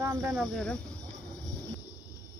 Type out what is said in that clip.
Tamam, ben alıyorum.